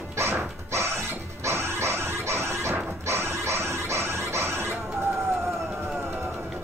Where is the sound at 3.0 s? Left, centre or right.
Right.